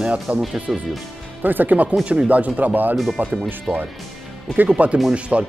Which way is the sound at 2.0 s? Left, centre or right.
Right.